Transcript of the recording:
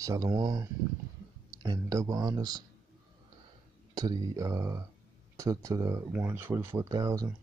Shalom and double honors to the 144,000.